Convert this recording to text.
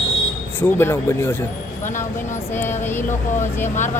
શું બનાવ બન્યો છે? બનાવ બન્યો છે, હવે એ લોકો જે મારવા.